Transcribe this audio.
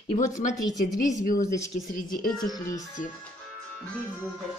И вот смотрите, две звездочки среди этих листьев. Две звездочки.